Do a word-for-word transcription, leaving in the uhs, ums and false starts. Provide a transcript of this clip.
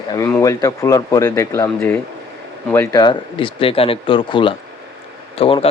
আমি মোবাইলটা খোলার পরে দেখলাম যে মোবাইলটার ডিসপ্লে কানেক্টর খোলা। তখন।